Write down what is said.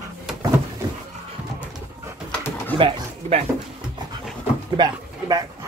Get back, get back. Get back, get back.